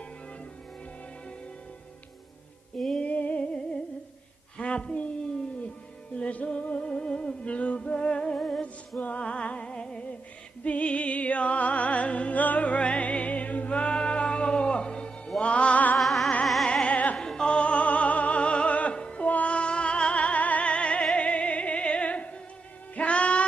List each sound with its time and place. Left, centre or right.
3.0 s a sound: left
4.6 s a sound: left
6.1 s music: left
9.0 s music: left
16.0 s music: centre
16.6 s music: left
17.2 s opera: centre
19.2 s music: left